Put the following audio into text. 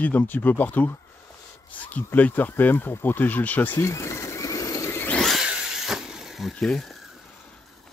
Un petit peu partout. Skid plate RPM pour protéger le châssis. Ok.